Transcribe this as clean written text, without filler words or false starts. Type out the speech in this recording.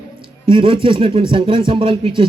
ఈ రోజు చేసినటువంటి సంక్రాంతి సంబరాలకు ఇచ్చే.